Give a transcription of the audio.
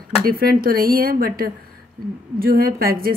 Different तो नहीं है, बट जो है पैकेजेस।